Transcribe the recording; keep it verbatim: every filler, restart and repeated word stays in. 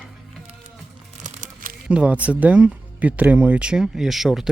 двадцять ден, підтримуючі, є шорти.